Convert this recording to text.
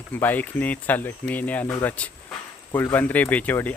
बाईकने चाललो आहे मी आणि अनुराज, कोळबांद्रे बेचेवाडी.